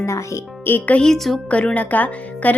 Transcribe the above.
आहे. एकही चूक करू नका, कारण.